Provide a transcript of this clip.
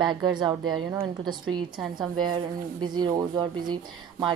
Beggars out there, into the streets and somewhere in busy roads or busy markets.